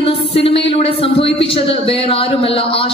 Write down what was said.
സിനിമയിലൂടെ സംഭവിപ്പിച്ചത് വേറെ ആരുമല്ല, ആ.